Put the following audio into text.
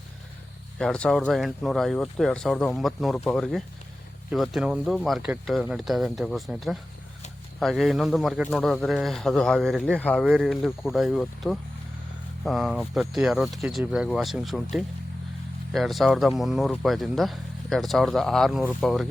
2850, 2900 ರೂಪಾಯಿವರೆಗೆ ಇವತ್ತಿನ ಒಂದು ಮಾರ್ಕೆಟ್ ನಡೀತಾ ಇದೆ ಅಂತ ಹೇಳ್ಬೋದು ಸ್ನೇಹಿತರೆ. ಹಾಗೆ ಇನ್ನೊಂದು ಮಾರ್ಕೆಟ್ ನೋಡೋದಾದರೆ ಅದು ಹಾವೇರಿಯಲ್ಲಿ. ಹಾವೇರಿಯಲ್ಲಿ ಕೂಡ ಇವತ್ತು ಪ್ರತಿ 60 KG bag washing ಶುಂಠಿ 2300 ರೂಪಾಯಿದಿಂದ 2600 ರೂಪಾಯಿವರೆಗೆ.